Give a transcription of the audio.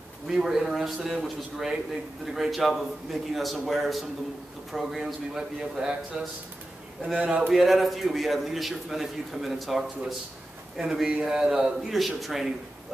we were interested in, which was great. They did a great job of making us aware of some of the programs we might be able to access. And then we had NFU. We had leadership from NFU come in and talk to us. And then we had leadership training.